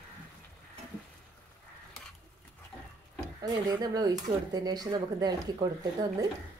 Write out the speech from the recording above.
അങ്ങനെ നമ്മൾ ഒഴിച്ച് കൊടുത്തതിന് ശേഷം നമുക്കിത് ഇളക്കി കൊടുത്തിട്ട് ഒന്ന്